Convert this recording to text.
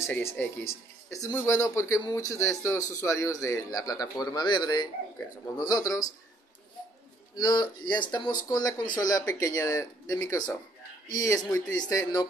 Series X. Esto es muy bueno porque muchos de estos usuarios de la plataforma verde, que somos nosotros, no, ya estamos con la consola pequeña de Microsoft. Y es muy triste no.